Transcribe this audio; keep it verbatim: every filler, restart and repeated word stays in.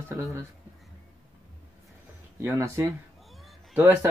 Hasta las horas. Y aún así, toda esta